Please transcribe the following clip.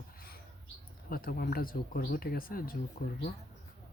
প্রথম আমরা যোগ করব, ঠিক আছে, যোগ করব।